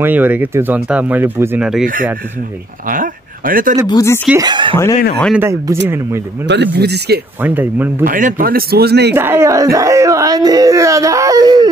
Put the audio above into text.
मै हो रे कि त्यो जनता, मैले बुझिनँ रे कि के आर्टिस्ट नि फेरि। होइन, तैँले बुझिस् कि? होइन होइन होइन दाइ, बुझेँ होइन मैले। तैँले बुझिस् कि? होइन दाइ, मैले बुझेँ। होइन, तैँले सोच्ने। दाइ, दाइ, दाइ।